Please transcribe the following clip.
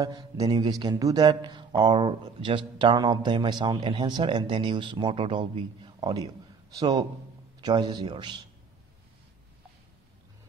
Then you guys can do that, or just turn off the MI Sound Enhancer and then use Moto Dolby Audio. So choice is yours.